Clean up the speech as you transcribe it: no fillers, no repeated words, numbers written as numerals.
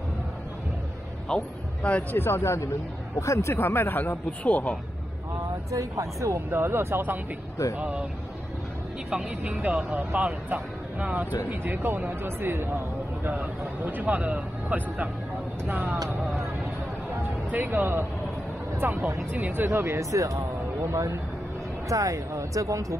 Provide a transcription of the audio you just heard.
好，那来介绍一下你们，我看你这款卖的好像不错哈。这一款是我们的热销商品。对。一房一厅的8人帐。那主体结构呢，就是我们的模具化的快速帐。那这个帐篷今年最特别的是我们在遮光涂。